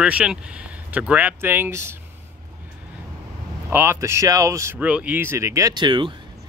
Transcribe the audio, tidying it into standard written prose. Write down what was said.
To grab things off the shelves, real easy to get to.